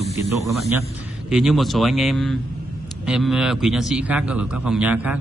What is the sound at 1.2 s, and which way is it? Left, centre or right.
A man's voice, centre.